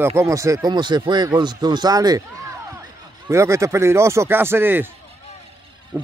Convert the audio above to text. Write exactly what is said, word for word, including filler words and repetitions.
Cómo se, cómo se fue González. Cuidado que esto es peligroso, Cáceres. Un